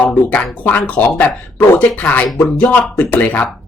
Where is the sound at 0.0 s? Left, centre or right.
Left.